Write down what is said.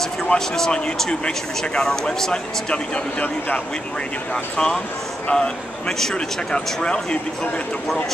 If you're watching this on YouTube, make sure to check out our website. It's www.wittenradio.com. Make sure to check out Terrell. He'll be at the World